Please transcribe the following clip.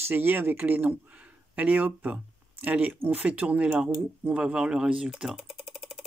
Essayez avec les noms. Allez hop, allez, on fait tourner la roue, on va voir le résultat.